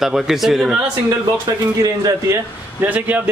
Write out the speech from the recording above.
आपका kids where में? हमारा single box packing की रेंज रहती है, जैसे कि आप।